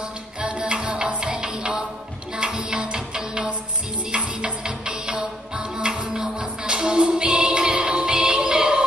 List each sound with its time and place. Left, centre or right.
0.4 s music: right
4.4 s music: right